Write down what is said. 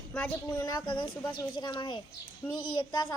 माझे पूर्ण नाव करण सुभाष मेश्राम आहे. मी इयत्ता.